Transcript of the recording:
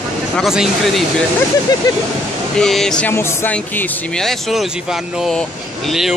Una cosa incredibile. E siamo stanchissimi. Adesso loro si fanno le